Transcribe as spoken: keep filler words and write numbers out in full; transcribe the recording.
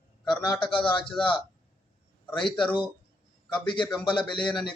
ಕರ್ನಾಟಕ ರಾಜ್ಯದ ರೈತರು ಕಬ್ಬಿಗೆ ಬೆಂಬಲ ಬೆಲೆಯನ್ನು.